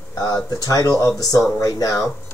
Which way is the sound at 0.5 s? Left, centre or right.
Left.